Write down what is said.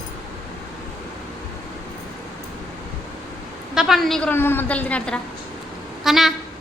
దప్పండి, నీకు రెండు మూడు ముద్దలు తినడతారా కన్నా.